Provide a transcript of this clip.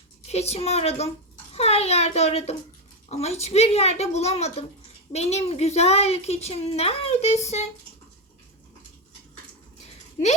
Keçimi aradım. Her yerde aradım. Ama hiçbir yerde bulamadım. Benim güzel keçim neredesin? Ne?